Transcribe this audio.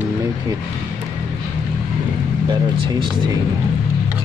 Make it better tasting.